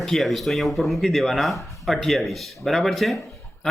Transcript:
28. તો અહીંયા ઉપર મૂકી દેવાના 28, બરાબર છે?